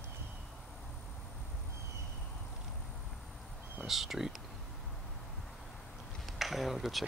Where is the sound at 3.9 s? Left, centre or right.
Centre.